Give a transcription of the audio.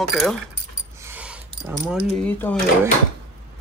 Quedó. Estamos listos, bebé.